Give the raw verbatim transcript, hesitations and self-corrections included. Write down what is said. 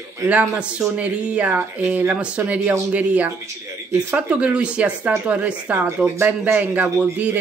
la massoneria e la massoneria Ungheria. Il fatto che lui sia stato arrestato, ben venga, vuol dire.